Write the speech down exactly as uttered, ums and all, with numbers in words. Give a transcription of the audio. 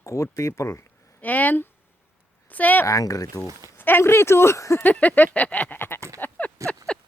Good people. And same. Angry too. Angry too.